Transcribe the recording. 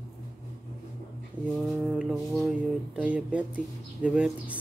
Your lower your diabetes.